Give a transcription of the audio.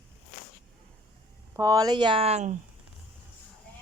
พอหรือยัง